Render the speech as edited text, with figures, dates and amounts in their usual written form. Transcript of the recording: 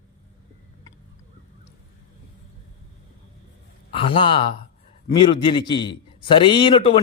అలా మీరు దీనికి సరైనటువంటి